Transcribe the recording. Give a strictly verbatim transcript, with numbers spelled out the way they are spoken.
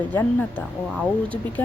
জান্নাতা ওয়া আউযু বিকা।